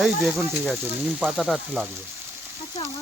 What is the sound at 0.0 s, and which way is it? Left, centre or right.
Speech, centre.